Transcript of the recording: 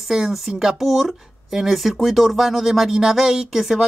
En Singapur, en el circuito urbano de Marina Bay, que se va